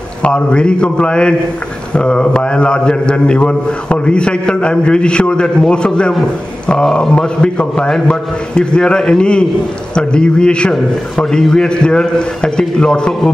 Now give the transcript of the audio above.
are very compliant by and large, and then even on recycled, I'm very sure that most of them must be compliant. But if there are any deviation or deviates there, I think lots of